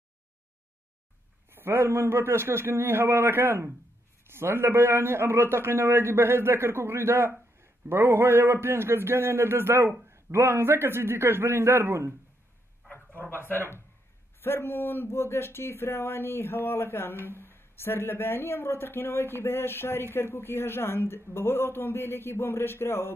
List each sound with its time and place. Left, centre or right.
1.5 s a man's voice: right
12.9 s a man's voice: left